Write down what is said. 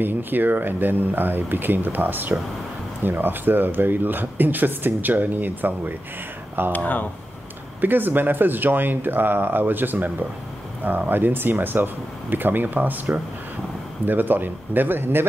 Being here, and then I became the pastor, after a very interesting journey in some way. How? Because when I first joined, I was just a member. I didn't see myself becoming a pastor. Never thought in, never.